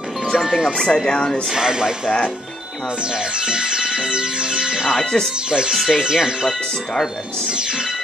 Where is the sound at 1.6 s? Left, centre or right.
Right.